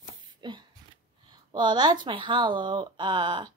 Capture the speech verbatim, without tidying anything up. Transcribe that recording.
Well, that's my holo. Uh,